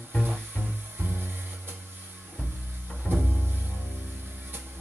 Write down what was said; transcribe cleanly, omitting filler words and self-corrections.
(no speech)